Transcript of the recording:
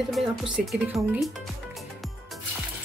तो मैं आपको सेक के दिखाऊंगी।